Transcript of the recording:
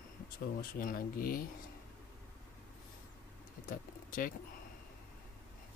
Coba masukin lagi, kita cek.